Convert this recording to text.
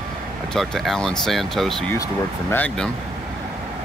I talked to Alan Santos, who used to work for Magnum.